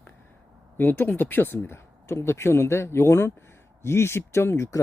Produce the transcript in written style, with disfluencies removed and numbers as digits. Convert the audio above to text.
이건 조금 더 피었습니다. 조금 더 피었는데 요거는 20.6g.